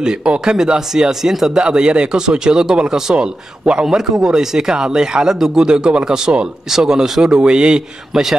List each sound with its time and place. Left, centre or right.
0.0 s speech: right
1.6 s speech: right
3.8 s speech: centre
8.1 s speech: centre